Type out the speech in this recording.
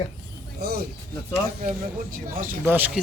10 KG.